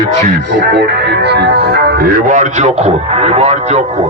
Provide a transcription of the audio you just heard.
এবার যখন।